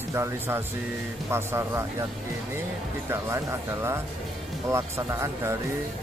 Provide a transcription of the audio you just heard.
Digitalisasi pasar rakyat ini tidak lain adalah pelaksanaan dari